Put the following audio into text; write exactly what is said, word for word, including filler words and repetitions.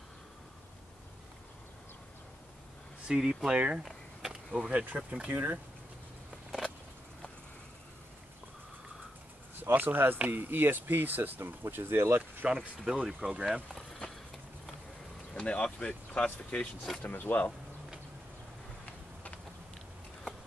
C D player, overhead trip computer. It also has the E S P system, which is the electronic stability program, and the occupant classification system as well.